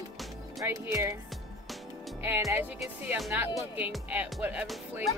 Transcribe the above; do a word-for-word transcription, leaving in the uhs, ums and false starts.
Right here. And as you can see, I'm not looking at whatever flavor.